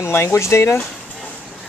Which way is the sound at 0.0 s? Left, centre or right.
Left.